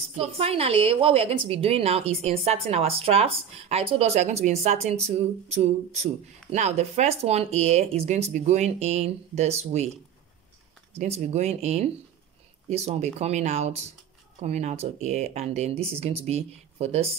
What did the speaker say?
So finally, what we are going to be doing now is inserting our straps. I told us we are going to be inserting 2, 2, 2. Now the first one here is going to be going in this way. It's going to be going in. This one will be coming out of here, and then this is going to be for this.